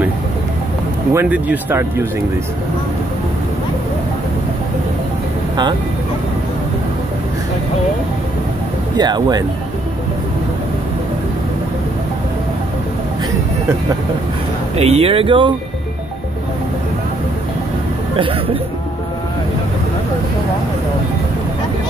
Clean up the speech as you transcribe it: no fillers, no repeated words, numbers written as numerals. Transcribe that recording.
When did you start using this? Huh? Like how old? Yeah, when? A year ago? I don't remember. It's so long ago.